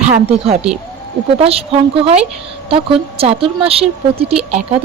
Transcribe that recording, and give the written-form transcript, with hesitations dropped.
ভ্রান্তি ঘটে, উপবাস ভঙ্গ হয়, তখন চাতুর্মাসের প্রতিটি একাদশী।